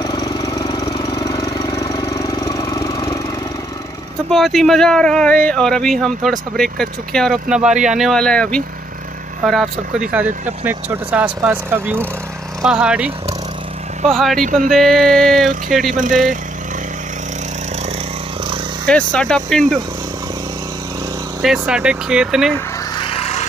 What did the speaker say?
तो बहुत ही मज़ा आ रहा है। और अभी हम थोड़ा सा ब्रेक कर चुके हैं और अपना बारी आने वाला है अभी। और आप सबको दिखा देते हैं अपने एक छोटा सा आसपास का व्यू। पहाड़ी पहाड़ी बंदे, खेड़ी बंदे, ये साडा पिंड, ये साडे खेत ने।